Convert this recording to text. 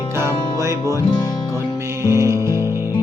คำไว้บนก้อนเมฆ